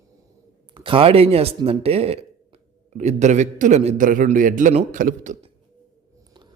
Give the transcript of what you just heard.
కాడి ఏం చేస్తుందంటే ఇద్దరు వ్యక్తులను, రెండు ఎడ్లను కలుపుతుంది.